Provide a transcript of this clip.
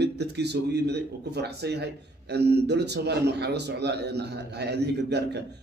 Dadkiisa u yimiday uu ku faraxsan yahay. Dowladda Soomaaliyana waxaa la socdaa hay-adihii gargaarka.